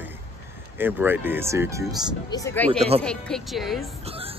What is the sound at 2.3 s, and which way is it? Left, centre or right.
Speech, centre.